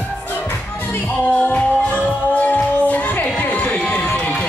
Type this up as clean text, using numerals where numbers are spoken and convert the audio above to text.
Okay.